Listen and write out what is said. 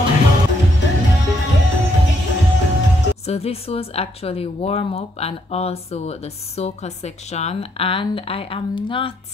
So this was actually warm up and also the soca section, and I am not